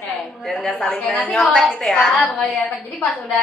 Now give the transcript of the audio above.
Biar nggak saling Oke, nanti nyontek gitu ya. Bukan nyontek. Jadi pas udah.